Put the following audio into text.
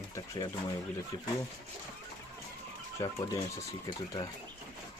Так що, я думаю, буде тепло. Зараз подивимося, скільки тут.